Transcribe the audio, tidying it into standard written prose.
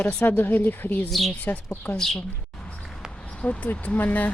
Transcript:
Розсаду геліхризумів, зараз покажу. Отут у мене.